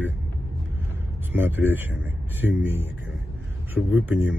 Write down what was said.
Смотрящими, семейниками, чтобы вы понимали.